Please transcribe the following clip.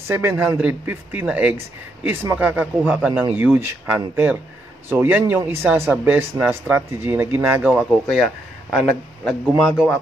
750 na eggs is makakakuha ka ng huge hunter. So yan yung isa sa best na strategy na ginagawa ko. Kaya gumagawa.